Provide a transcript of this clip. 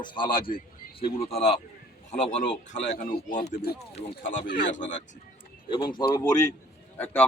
সাল আছে, সেগুলো তারা ভালো ভালো খেলা এখানে উপহার দেবে এবং খেলাবে, এই আশা রাখছি। এবং সর্বোপরি একটা।